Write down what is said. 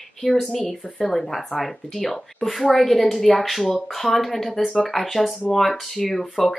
Here's me fulfilling that side of the deal. Before I get into the actual content of this book, I just want to focus